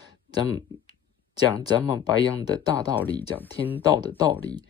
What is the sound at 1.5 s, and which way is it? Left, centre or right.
Speech, centre.